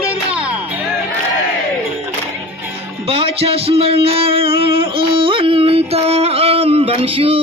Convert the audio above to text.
Bah Charles Marngar u wan mynta ym ban shu